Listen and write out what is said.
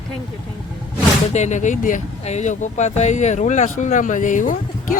Thank you, thank you. બધાને કહી દે. આ જો પપ્પા તો આવી જાય રોલા સુલામાં જાય હો. ક્યાં?